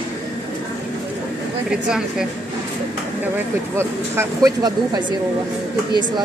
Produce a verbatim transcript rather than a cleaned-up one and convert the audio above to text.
Фридзанте. Давай хоть, хоть воду газированную. Тут есть.